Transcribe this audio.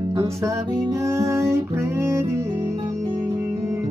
Ang sabi niya'y Freddy.